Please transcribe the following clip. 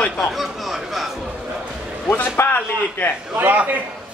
Just noin, hyvä. Muista se pääliike. Hyvä.